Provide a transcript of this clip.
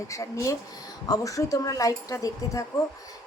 নিয়ে। অবশ্যই তোমরা লাইভটা দেখতে থাকো।